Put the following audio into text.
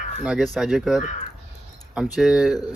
नागेश साजेकर, आमचे.